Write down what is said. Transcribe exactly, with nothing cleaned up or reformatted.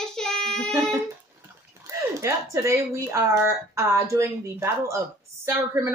Yeah, today we are uh, doing the Battle of Sour Cream and